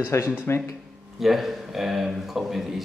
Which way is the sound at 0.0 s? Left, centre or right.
Left.